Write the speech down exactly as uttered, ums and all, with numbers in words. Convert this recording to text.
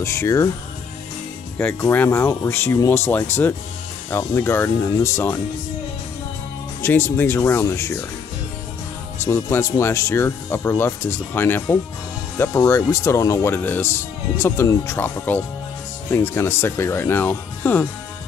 This year, got Grandma out where she most likes it, out in the garden in the sun. Changed some things around this year. Some of the plants from last year, upper left is the pineapple. The upper right, we still don't know what it is. It's something tropical. Thing's kinda sickly right now. Huh.